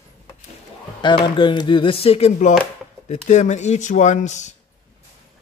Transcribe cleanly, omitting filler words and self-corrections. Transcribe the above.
And I'm going to do the second block, determine each one's.